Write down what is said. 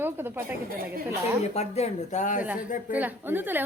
ಲೋಕದ ಪಟಾಕಿ ತುಲಾಗೆ ತುಲ. ಪದ್ಯ ಉಂಟು. ತುಲ ತುಲ ಒಂದು ತುಲೆ.